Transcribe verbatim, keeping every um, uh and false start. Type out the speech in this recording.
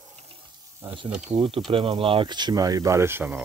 Znači na putu prema Mlakićima i Barešama.